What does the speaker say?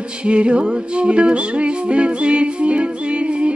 Черемух душистый цветет.